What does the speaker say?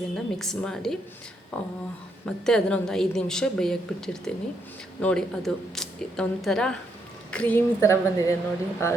Mix ಮಾಡಿ ಮತ್ತು ಅದನ್ನು ಒಂದು 5 ನಿಮಿಷ ಬೇಯಕ್ಕೆ ಬಿಟ್ಟಿರ್ತೀನಿ. ನೋಡಿ, ಅದು ಒಂಥರ ಕ್ರೀಮಿ ಥರ ಬಂದಿದೆ ನೋಡಿ.